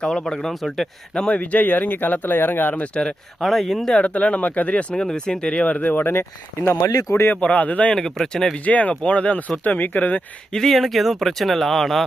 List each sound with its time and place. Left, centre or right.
0.0 s speech: centre
0.3 s speech: centre
1.1 s speech: centre
1.4 s speech: left
2.9 s speech: centre
3.4 s speech: centre
4.0 s speech: left
4.9 s speech: centre
5.7 s speech: left
7.3 s speech: left
7.9 s speech: centre
8.6 s speech: left
10.5 s speech: centre